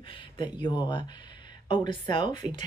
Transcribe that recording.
that your older self in